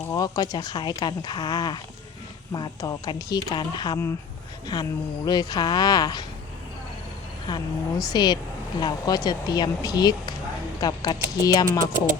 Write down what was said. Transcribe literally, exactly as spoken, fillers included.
ก็จะคล้ายกันค่ะ มาต่อกันที่การทำหั่นหมูเลยค่ะ หั่นหมูเสร็จเราก็จะเตรียมพริก กับกระเทียมมาโขลก